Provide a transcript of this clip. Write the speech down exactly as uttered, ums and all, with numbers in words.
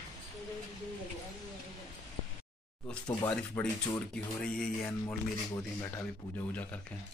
दोस्तों बारिश बड़ी जोर की हो रही है। ये अनमोल मेरी गोदी में बैठा भी पूजा वूजा करके।